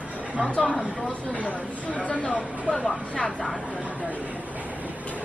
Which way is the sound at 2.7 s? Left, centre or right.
Right.